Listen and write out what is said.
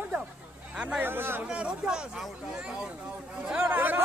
আর নাই, বসে বসে।